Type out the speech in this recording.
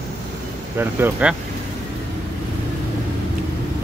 Granville, ya.